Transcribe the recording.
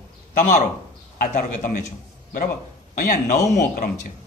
તમારો, આ ધારો કે તમે છો, બરાબર? અહીંયા નવમો ક્રમ છે.